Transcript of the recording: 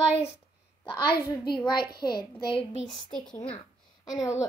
The eyes would be right here. They would be sticking out, and it'll look.